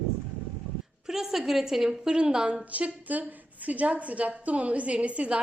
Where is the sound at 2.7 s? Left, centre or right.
Right.